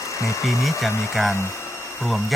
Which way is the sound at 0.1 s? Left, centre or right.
Left.